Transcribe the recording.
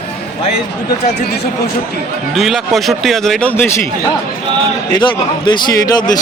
ভাই, দুটো চাচ্ছি 265। 2,65,000। এটাও দেশি, এটা দেশি, এটাও দেশি।